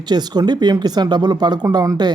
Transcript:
చేసుకోండి. పిఎం కిసాన్ డబ్బులు పడకుండా ఉంటే.